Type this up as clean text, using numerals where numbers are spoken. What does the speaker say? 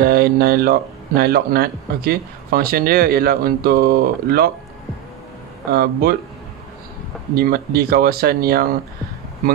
Nylock nut. Okey, function dia ialah untuk lock bolt di kawasan yang.